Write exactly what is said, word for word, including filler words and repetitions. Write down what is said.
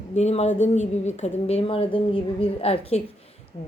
Benim aradığım gibi bir kadın, benim aradığım gibi bir erkek.